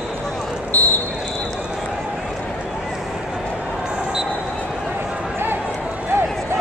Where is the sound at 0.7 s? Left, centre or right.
Left.